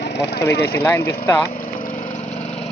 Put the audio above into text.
मस्तपैकी अशी लाईन दिसता.